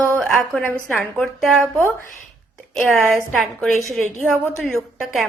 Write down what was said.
তো এখন আমি স্নান করতে যাবো, স্নান করে এসে রেডি হবো। তো লুকটা কেমন?